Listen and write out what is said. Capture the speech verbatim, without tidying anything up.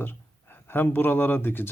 Hem buralara dikeceğiz.